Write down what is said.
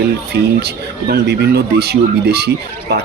Finch এবং বিভিন্ন দেশি ও বিদেশি পাখি।